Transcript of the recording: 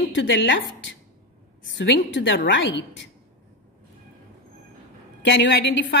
To the left, swing to the right. Can you identify?